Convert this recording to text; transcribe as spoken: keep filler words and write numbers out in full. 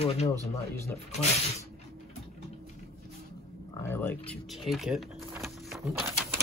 Lord knows I'm not using it for classes. I like to take it.